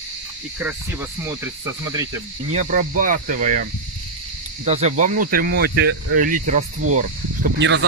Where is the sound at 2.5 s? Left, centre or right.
Right.